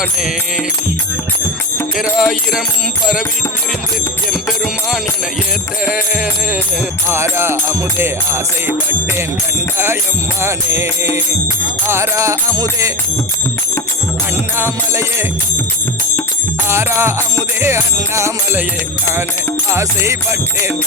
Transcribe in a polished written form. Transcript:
பேராயிரமும் பரவி திரிந்து எம்பெருமான் என ஏத்த. ஆரா அமுதே ஆசைப்பட்டேன் கண்டாயம்மானே. ஆரா அமுதே அண்ணாமலையே, ஆரா அமுதே அண்ணாமலையே காண ஆசைப்பட்டேன்.